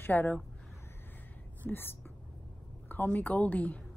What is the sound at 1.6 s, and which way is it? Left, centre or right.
Speech, left.